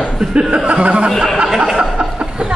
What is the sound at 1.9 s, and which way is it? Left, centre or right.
Chuckle, centre.